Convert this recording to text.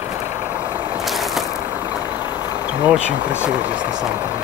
Но очень красиво здесь на самом деле.